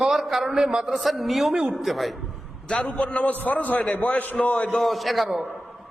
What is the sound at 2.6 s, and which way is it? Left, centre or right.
A man's voice, left.